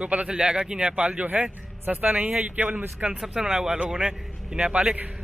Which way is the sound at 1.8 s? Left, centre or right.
Right.